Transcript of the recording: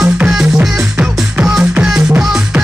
(no speech)